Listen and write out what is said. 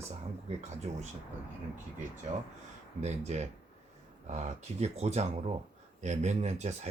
한국에 가져오셨던 이런 기계죠. 근데 이제 기계 고장으로 몇 년째.